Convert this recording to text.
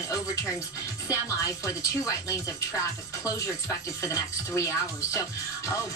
Overturned semi for the two right lanes of traffic. Closure expected for the next 3 hours. So, oh.